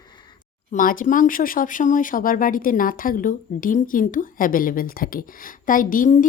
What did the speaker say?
মাছ মাংস সবসময় সবার বাড়িতে না থাকলেও ডিম কিন্তু অ্যাভেলেবেল থাকে, তাই ডিম।